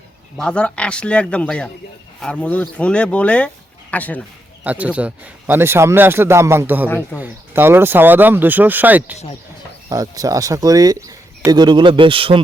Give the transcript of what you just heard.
বাজার আসলে একদম ভাইয়া, আর মধ্যে ফোনে বলে আসে না। আচ্ছা আচ্ছা, মানে সামনে আসলে দাম ভাঙতে হবে। ভাঙতে হবে। তাহলে ওটা চাওয়া দাম 260। 60। আচ্ছা, আশা করি এই গরুগুলো বেশ সুন্দর।